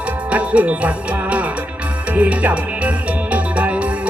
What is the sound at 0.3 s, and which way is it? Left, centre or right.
Music, right.